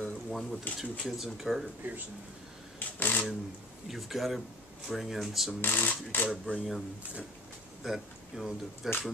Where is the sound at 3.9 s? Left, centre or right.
Centre.